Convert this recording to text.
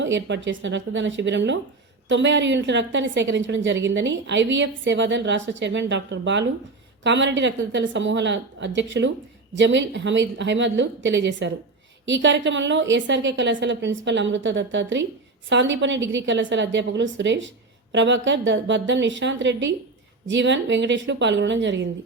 ఏర్పాటు చేసిన రక్తదాన శిబిరంలో 96 యూనిట్ల రక్తాన్ని సేకరించడం జరిగిందని ఐవీఎఫ్ సేవాదల్ రాష్ట్ర చైర్మన్ డాక్టర్ బాలు, కామారెడ్డి రక్తదాతల సమూహాల అధ్యక్షులు జమీల్ అహ్మద్లు తెలియజేశారు. ఈ కార్యక్రమంలో ఎస్ఆర్కే కళాశాల ప్రిన్సిపల్ అమృత దత్తాత్రి, సాందీపని డిగ్రీ కళాశాల అధ్యాపకులు సురేష్, ప్రభాకర్, బద్దం నిశాంత్ రెడ్డి, జీవన్, వెంకటేష్లు పాల్గొనడం జరిగింది.